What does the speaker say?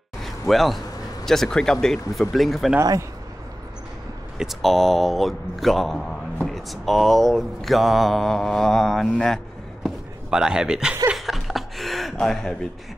Well, just a quick update with a blink of an eye. It's all gone. It's all gone. But I have it. I have it.